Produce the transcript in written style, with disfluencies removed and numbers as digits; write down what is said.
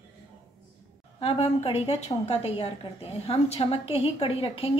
अब हम कढ़ी का छोंका तैयार करते हैं। हम छमक के ही कढ़ी रखेंगे।